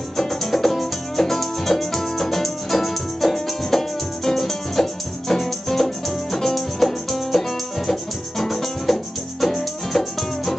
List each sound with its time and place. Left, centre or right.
0.2 s music: centre